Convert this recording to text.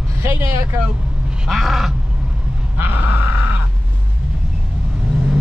Geen airco. Ah! Ah!